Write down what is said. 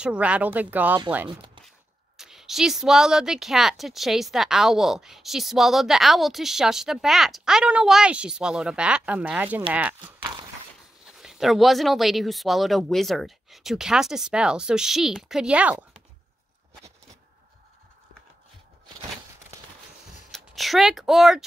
To rattle the goblin. She swallowed the cat to chase the owl. She swallowed the owl to shush the bat. I don't know why she swallowed a bat. Imagine that. There was an old lady who swallowed a wizard to cast a spell so she could yell. Trick or